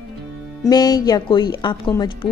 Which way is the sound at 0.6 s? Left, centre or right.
Centre.